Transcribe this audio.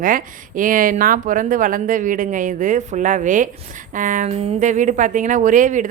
நான் பிறந்து வளர்ந்த வீடுங்க இது ஃபுல்லாகவே. இந்த வீடு பார்த்திங்கன்னா ஒரே வீடு.